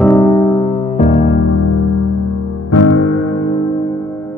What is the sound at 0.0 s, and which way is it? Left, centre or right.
Music, centre.